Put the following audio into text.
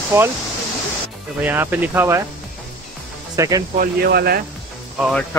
Fall, देखो यहाँ पे लिखा हुआ है सेकंड फॉल ये वाला है और।